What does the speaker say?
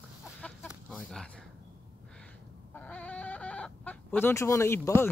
Oh my god. Why don't you want to eat bugs?